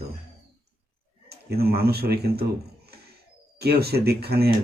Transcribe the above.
কিন্তু মানুষ হবে, কিন্তু কেউ সে দীক্ষা নিয়ে।